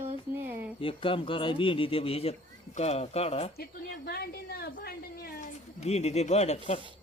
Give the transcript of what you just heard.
एक काम करा, भेंडी ते ह्याच्यात काढा. तिथून एक भांडी ना भांडण. भेंडी ते बाड्यात काढ.